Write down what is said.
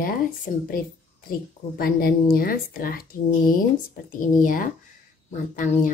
Semprit terigu pandannya setelah dingin seperti ini ya matangnya.